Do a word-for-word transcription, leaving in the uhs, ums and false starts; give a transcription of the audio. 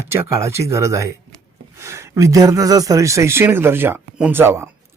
आजच्या काळाची गरज आहे. विद्यार्थ्यांचा शैक्षणिक दर्जा उंचावा.